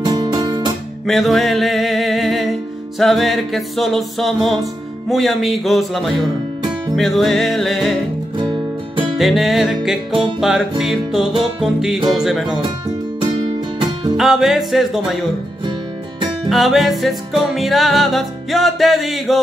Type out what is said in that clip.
Me duele saber que solo somos muy amigos, la mayor. Me duele tener que compartir todo contigo, re menor. A veces do mayor, a veces con miradas yo te digo.